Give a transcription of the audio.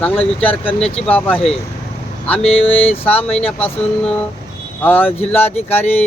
चांगला विचार करण्याची बाब आहे. आम्ही 6 महिन्यापासून जिल्हाधिकारी.